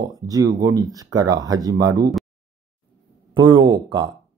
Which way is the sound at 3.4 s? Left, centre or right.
Centre.